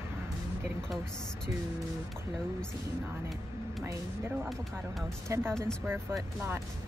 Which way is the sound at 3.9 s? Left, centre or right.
Centre.